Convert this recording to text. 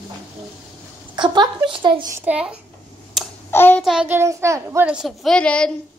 Kapatmışlar işte. Evet arkadaşlar, burası fırın.